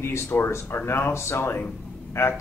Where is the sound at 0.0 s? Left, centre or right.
Left.